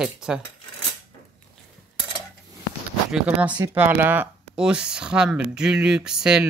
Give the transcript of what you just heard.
Je vais commencer par la Osram Dulux